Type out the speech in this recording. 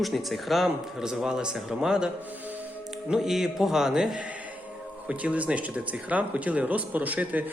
Цей храм, розвивалася громада. Ну і погани хотіли знищити цей храм, хотіли розпорошити.